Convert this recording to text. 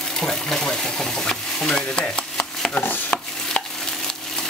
米、米、米、米、米、米を入れて、よし。